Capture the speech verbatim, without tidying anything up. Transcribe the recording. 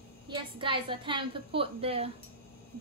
Yes guys, a time to put the